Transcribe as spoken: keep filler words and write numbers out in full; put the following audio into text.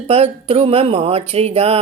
पद्रुममाश्रिता।